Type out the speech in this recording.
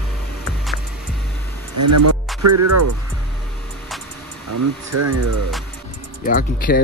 And them pretty though. I'm telling you. Y'all can catch.